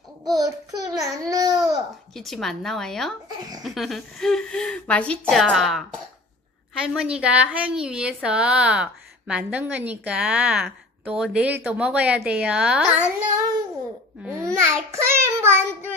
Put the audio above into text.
기침 안 나와. 기침 안 나와요? 맛있죠? 할머니가 하영이 위해서 만든 거니까 또 내일 또 먹어야 돼요. 나는 아이스크림 만들.